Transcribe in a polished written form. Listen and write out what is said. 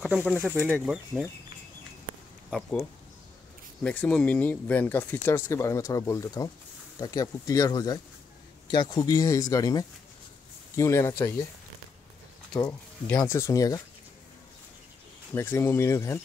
ख़त्म करने से पहले एक बार मैं आपको Maximo mini van का फीचर्स के बारे में थोड़ा बोल देता हूँ, ताकि आपको क्लियर हो जाए क्या खूबी है इस गाड़ी में, क्यों लेना चाहिए। तो ध्यान से सुनिएगा। Maximo mini van.